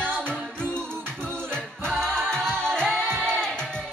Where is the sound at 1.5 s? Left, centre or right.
Centre.